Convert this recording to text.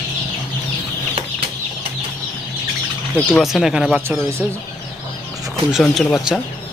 দেখতে পাচ্ছেন এখানে বাচ্চা রয়েছে, খুবই চঞ্চল বাচ্চা।